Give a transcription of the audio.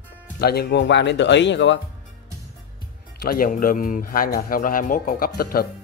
Là những con vang đến từ Ý nha các bác. Nó dòng đùm 2021 cao cấp tích hợp.